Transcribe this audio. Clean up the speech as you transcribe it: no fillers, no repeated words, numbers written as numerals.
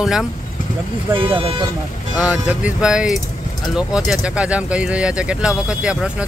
નામ? જગદીશભાઈ હીરાભાઈ પરમાર. જગદીશભાઈ, લોકો ત્યાં ચક્કાજામ કરી રહ્યા છે, કેટલા વખતથી આ પ્રશ્ન?